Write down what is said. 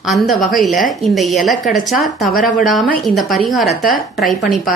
அந்த வகையில இந்த இலை கிடைச்சா தவற விடாம இந்த பரிகாரத்தை ட்ரை பண்ணி.